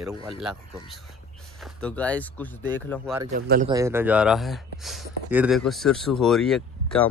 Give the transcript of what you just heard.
अल्लाह को हुक्म से। तो गाइस कुछ देख लो हमारे जंगल का ये नज़ारा है। ये देखो सिरसू हो रही है, क्या।